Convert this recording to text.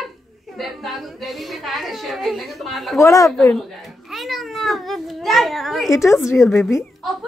What happened? I don't know if it's real. It is real, baby.